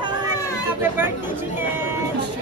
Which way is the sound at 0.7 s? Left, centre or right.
Centre.